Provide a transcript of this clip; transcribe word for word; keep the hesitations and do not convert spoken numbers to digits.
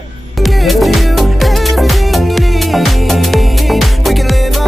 Give to you everything you need. We can live.